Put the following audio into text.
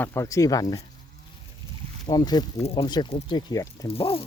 ผักชีบ้านไหม ออมใส่ปู ออมใส่กบใส่เขียด เห็นบ่